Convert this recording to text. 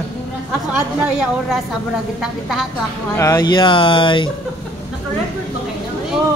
Ako adlaw ya oras amo ra bita to ako ay. Ayay. Naka-record ba kayo? Oh.